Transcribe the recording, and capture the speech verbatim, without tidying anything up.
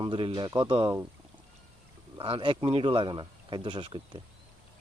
আলহামদুলিল্লাহ, কত আর এক মিনিটও লাগে না খাদ্য শেষ করতে।